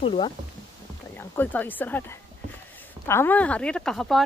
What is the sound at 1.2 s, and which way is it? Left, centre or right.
Speech, centre.